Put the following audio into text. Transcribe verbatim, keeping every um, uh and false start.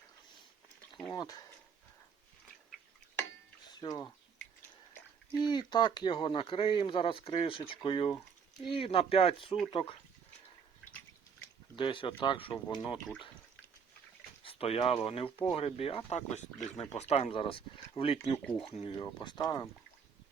От. Все. І так його накриємо зараз кришечкою. І на п'ять суток десь отак, щоб воно тут стояло не в погребі, а так ось десь ми поставимо зараз в літню кухню його поставимо.